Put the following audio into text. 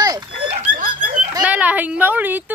Đây là hình mẫu lý tưởng.